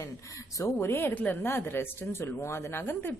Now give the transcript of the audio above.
So ஒரே இடத்துல இருந்தா அது ரெஸ்ட்னு சொல்லுவோம். அது நகர்ந்துட்டு.